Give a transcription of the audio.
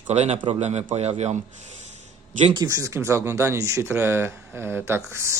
Kolejne problemy pojawią. Dzięki wszystkim za oglądanie. Dzisiaj trochę tak.